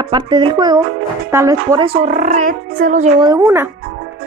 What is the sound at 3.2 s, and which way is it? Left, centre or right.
Speech, centre.